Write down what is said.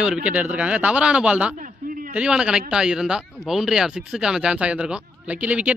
ஒரு விக்கெட் எடுத்திருக்காங்க. தவறான பால் தான், தெளிவான கனெக்டாக இருந்தால் பவுண்டரி ஆர் சிக்ஸுக்கான சான்ஸாக இருந்திருக்கும். Luckily wicket.